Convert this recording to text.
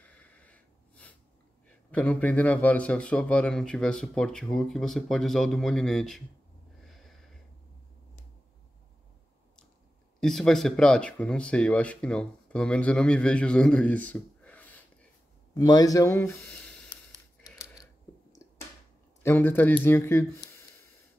Para não prender na vara, se a sua vara não tiver suporte hook, você pode usar o do molinete. Isso vai ser prático? Não sei, eu acho que não. Pelo menos eu não me vejo usando isso. Mas é um detalhezinho que